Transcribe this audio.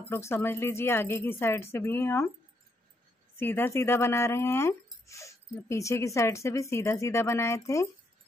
आप लोग समझ लीजिए, आगे की साइड से भी हम सीधा सीधा बना रहे हैं, पीछे की साइड से भी सीधा सीधा बनाए थे।